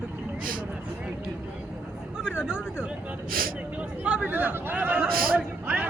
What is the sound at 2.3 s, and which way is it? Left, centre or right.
Speech, centre.